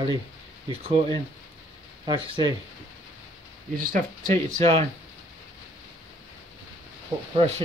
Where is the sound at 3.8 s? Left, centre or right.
Right.